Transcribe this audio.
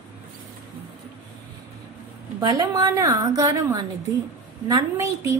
பலமான ஆகாரமானது நன்மை.